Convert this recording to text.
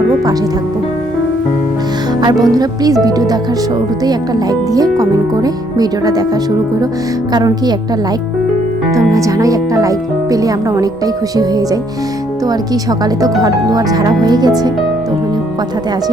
পাশে থাকবো। আর বন্ধুরা প্লিজ ভিডিও দেখার শুরুতেই একটা লাইক দিয়ে কমেন্ট করে ভিডিওটা দেখা শুরু করো, কারণ কি একটা লাইক তোমরা জানোই, একটা লাইক পেলে আমরা অনেকটাই খুশি হয়ে যাই। তো আর কি সকালে তো ঘর দুয়ার ঝাড়া হয়ে গেছে, তো মানে কথাতে আসি।